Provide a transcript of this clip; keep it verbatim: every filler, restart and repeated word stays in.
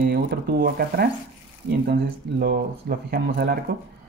Otro tubo acá atrás y entonces lo, lo fijamos al arco.